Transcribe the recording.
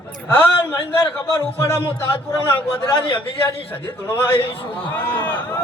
હા મહેન્દર, ખબર ઉપડે, હું તાજપુરાના ગોધરાની અભિયાની સધી ધૂણવા આવી છું.